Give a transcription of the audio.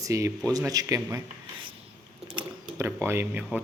Цієї позначки ми припаємо його.